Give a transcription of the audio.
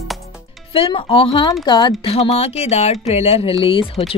Film ओहाम का धमाकेदार trailer release हो चुका।